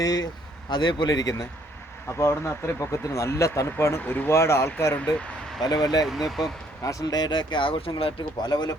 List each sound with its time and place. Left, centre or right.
0.0 s speech: left
0.8 s speech: left
2.0 s speech: left
5.6 s speech: left
6.1 s speech: centre
6.8 s speech: left
7.9 s speech: left
8.2 s speech: left